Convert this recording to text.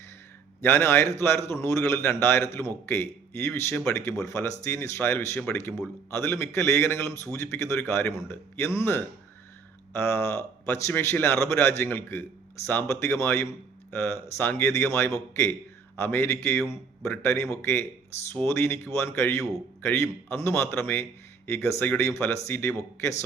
ഞാൻ 1990കളിൽ 2000-ലുമൊക്കെ ഈ വിഷയം പഠിക്കുമ്പോൾ, ഫലസ്തീൻ ഇസ്രായേൽ വിഷയം പഠിക്കുമ്പോൾ അതിൽ മിക്ക ലേഖനങ്ങളും സൂചിപ്പിക്കുന്ന ഒരു കാര്യമുണ്ട്. എന്ന് പശ്ചിമേഷ്യയിലെ അറബ് രാജ്യങ്ങൾക്ക് സാമ്പത്തികമായും സാങ്കേതികമായും ഒക്കെ അമേരിക്കയും ബ്രിട്ടനെയും ഒക്കെ സ്വാധീനിക്കുവാൻ കഴിയും, അന്ന് മാത്രമേ ഈ ഗസയുടെയും ഫലസ്തീന്റെയും ഒക്കെ.